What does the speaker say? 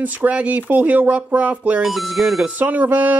Scraggy, Full Heal, Rockruff, Galarian Zigzagoon, we've got a Sonic Reverse.